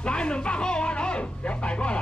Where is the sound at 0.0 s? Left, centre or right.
Left.